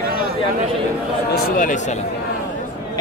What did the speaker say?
Yusuf aleyhisselam.